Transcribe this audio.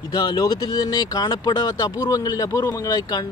ഇതാ ലോകത്തിൽ തന്നെ കാണപ്പെടാത്ത അപൂർവങ്ങളിൽ അപൂർവങ്ങളായി.